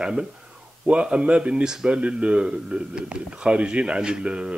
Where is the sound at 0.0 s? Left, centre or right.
Centre.